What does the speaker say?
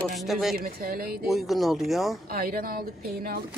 Ve 120 TL'ydi. Uygun oluyor. Ayran aldık, peynir aldık.